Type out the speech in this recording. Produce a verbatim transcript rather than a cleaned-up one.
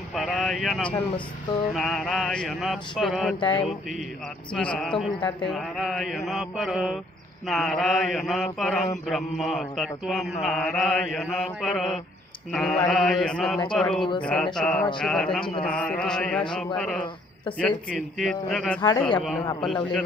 परायणम छान मस्त नारायण श्लोक म्हणताय, ज्योती श्रीसुक्त म्हणतात आहे. नारायण पर नारायण परं ब्रह्म तत्त्वं नारायण पर आणि वाढदिवस, नारायण लग्नाचे वाढदिवस यांना शुभ आशीर्वादाची गरज असते, ते शुभ आशीर्वाद. पर तसेच यत्किंचित् जगत् झाडही आपलं आपण लावलेलं.